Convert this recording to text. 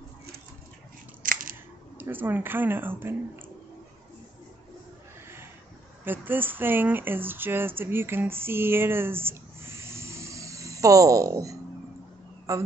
There's one kind of open. But this thing is just, if you can see, it is full of